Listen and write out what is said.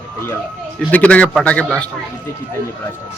ಕೈಯೆಲ್ಲ. ಇದ್ದಕ್ಕಿದ್ದಂಗೆ ಪಟಾಕಿ ಬ್ಲಾಸ್ಟ್. ಇದ್ದಕ್ಕಿದ್ದಂಗೆ ಬ್ಲಾಸ್ಟ್.